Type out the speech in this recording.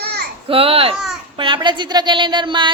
ઘર. પણ આપણા ચિત્ર કેલેન્ડરમાં.